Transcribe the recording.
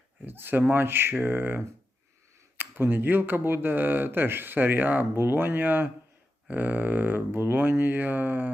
Це матч понеділка буде, теж серія А, Болонія. Болонія.